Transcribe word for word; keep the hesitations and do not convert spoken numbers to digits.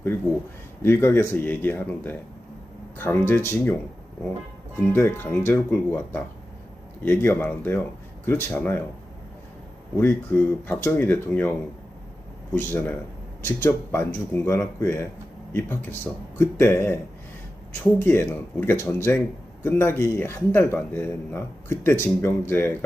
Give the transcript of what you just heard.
그리고 일각에서 얘기하는데 강제징용, 어, 군대 강제로 끌고 갔다 얘기가 많은데요. 그렇지 않아요. 우리 그 박정희 대통령 보시잖아요. 직접 만주군관학교에 입학했어. 그때 초기에는 우리가 전쟁 끝나기 한 달도 안 됐나? 그때 징병제가.